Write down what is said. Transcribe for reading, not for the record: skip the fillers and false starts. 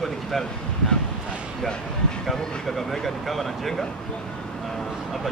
Ni Kitale. Naam, Kitale. Yeah. Nikaamua kurudi Kakamega nikawa najenga hapa.